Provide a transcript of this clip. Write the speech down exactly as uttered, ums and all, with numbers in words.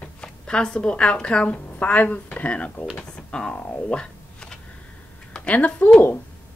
Possible outcome, Five of Pentacles. Oh. And the Fool.